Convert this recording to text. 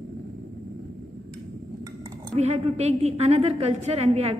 We have to take the another culture and we have